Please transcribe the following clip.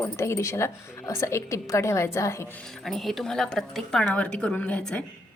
कोणत्याही दिशेला असा एक टिपका ठेवायचा आहे आणि हे तुम्हाला प्रत्येक पानावरती करून घ्यायचं आहे.